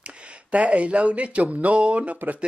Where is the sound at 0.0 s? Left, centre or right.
Right.